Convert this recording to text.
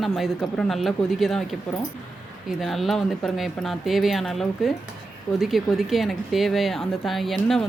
நம்ம இதுக்கப்புறம் நல்லா கொதிக்க தான் வைக்க போகிறோம். இது நல்லா வந்து பாருங்கள், இப்போ நான் தேவையான அளவுக்கு கொதிக்க கொதிக்க எனக்கு தேவை அந்த எண்ணெய்.